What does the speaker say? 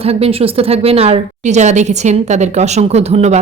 থাকবেন, সুস্থ থাকবেন। আর যারা দেখেছেন তাদেরকে অসংখ্য ধন্যবাদ।